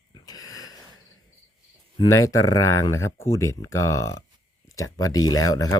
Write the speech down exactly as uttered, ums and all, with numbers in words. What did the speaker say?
ในตารางนะครับคู่เด่นก็ จัดว่าดีแล้วนะครับ